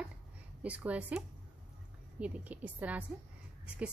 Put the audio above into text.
इसको ऐसे, ये देखिए इस तरह से इसके।